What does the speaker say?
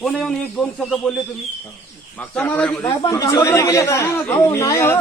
कोण येऊन एक दोन शब्द बोलले तुम्ही? समाजाची नाही पण सांगा ना तुम्ही. अहो, नाही हो.